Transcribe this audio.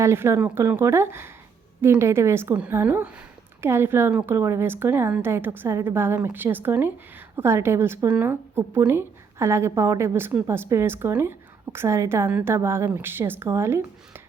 Cauliflower ముక్కలను కూడా దీంట్లో అయితే వేసుకుంటున్నాను. కాలీఫ్లవర్ ముక్కలు కూడా వేసుకొని అంతా అయితే ఒకసారి అయితే బాగా మిక్స్ చేసుకొని ఒక అర టేబుల్ స్పూన్ ఉప్పుని అలాగే పావు టేబుల్ స్పూన్ పసుపు వేసుకొని ఒకసారి అయితే అంతా బాగా మిక్స్ చేసుకోవాలి.